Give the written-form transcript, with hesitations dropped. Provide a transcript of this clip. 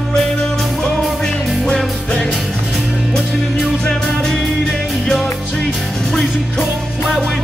Rain on a morning Wednesday, watching the news and not eating your tea, freezing cold fly.